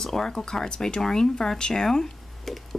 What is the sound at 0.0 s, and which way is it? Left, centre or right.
Speech, centre.